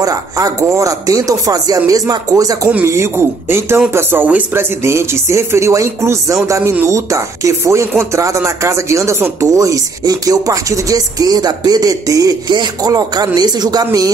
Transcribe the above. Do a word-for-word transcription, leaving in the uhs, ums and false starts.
Agora tentam fazer a mesma coisa comigo. Então, pessoal, o ex-presidente se referiu à inclusão da minuta que foi encontrada na casa de Anderson Torres, em que o partido de esquerda P D T quer colocar nesse julgamento.